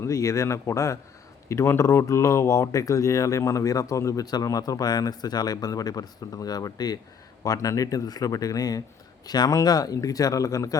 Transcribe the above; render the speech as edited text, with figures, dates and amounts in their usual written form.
ఏదైనా కూడా ఇటువంటి రోడ్లలో ఓవర్టేక్లు చేయాలి, మన వీరత్వం చూపించాలని మాత్రం ప్రయాణిస్తే చాలా ఇబ్బంది పడే పరిస్థితి ఉంటుంది. కాబట్టి వాటిని అన్నింటినీ దృష్టిలో పెట్టుకుని క్షేమంగా ఇంటికి చేరాలి కనుక.